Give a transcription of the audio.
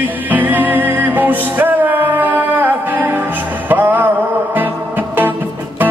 Ψυχή μου στενάχη, πάω.